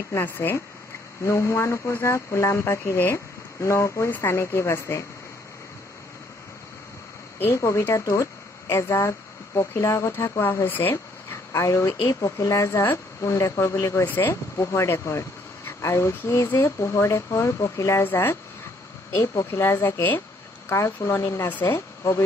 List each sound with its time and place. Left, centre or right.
0.2 s speech: left
7.3 s a woman's voice: left
7.9 s speech: left
14.0 s speech: left
14.6 s speech: left
18.0 s speech: left
19.1 s speech: left
21.5 s speech: left
21.7 s speech: left